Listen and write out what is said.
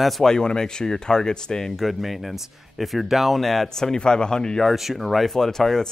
That's why you want to make sure your targets stay in good maintenance. If you're down at 75, 100 yards shooting a rifle at a target that's